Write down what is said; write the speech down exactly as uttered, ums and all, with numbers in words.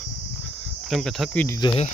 કેમ કે થકવી દીધો છે.